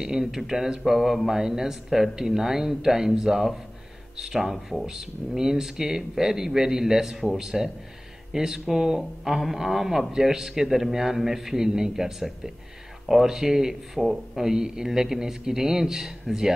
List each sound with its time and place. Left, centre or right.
0.0 s speech: centre